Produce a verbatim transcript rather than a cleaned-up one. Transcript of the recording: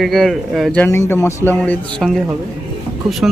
এটার জার্নিংটা মশলা মুড়ির সঙ্গে হবে, খুব সুন্দর।